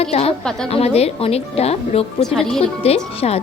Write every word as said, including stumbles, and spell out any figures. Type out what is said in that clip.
আমাদের অনেকটা রোগ প্রতিরোধ করতে সাহায্য।